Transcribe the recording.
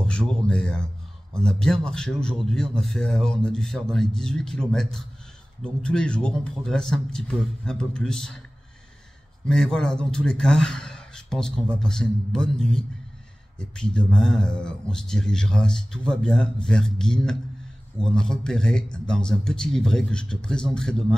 Jour, mais on a bien marché aujourd'hui, on a dû faire dans les 18 km. Donc tous les jours, on progresse un petit peu, un peu plus. Mais voilà, dans tous les cas, je pense qu'on va passer une bonne nuit. Et puis demain, on se dirigera, si tout va bien, vers Guînes, où on a repéré dans un petit livret que je te présenterai demain.